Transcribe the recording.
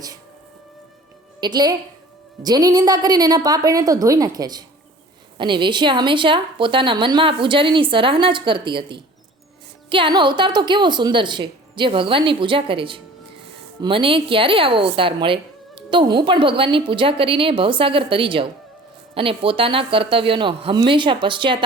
છે. એટલે જેની નિંદા કરીને એના પાપ એણે તો ધોઈ નાખ્યા છે. અને વેશ્યા હંમેશા પોતાના મનમાં આ પૂજારીની સરાહના જ કરતી હતી કે આનો અવતાર તો કેવો સુંદર છે, જે ભગવાનની પૂજા કરે છે. મને ક્યારે આવો અવતાર મળે તો હું પણ ભગવાનની પૂજા કરીને ભવસાગર તરી જાઉં. અને પોતાના કર્તવ્યોનો હંમેશા પશ્ચાતાપ.